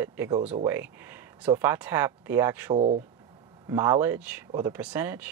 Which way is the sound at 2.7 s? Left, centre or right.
Right.